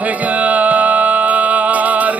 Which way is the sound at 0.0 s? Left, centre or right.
Right.